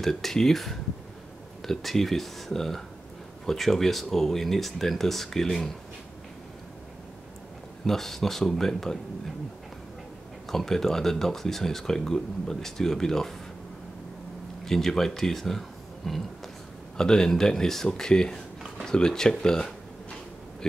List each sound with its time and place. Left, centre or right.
0.0 s speech: centre
7.8 s speech: centre
10.5 s speech: centre
14.6 s speech: centre